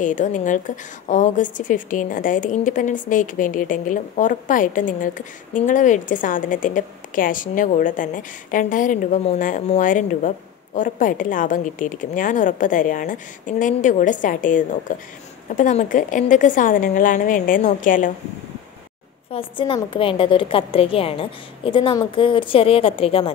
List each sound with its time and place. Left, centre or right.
0.0 s a woman's voice: left
19.3 s a woman's voice: left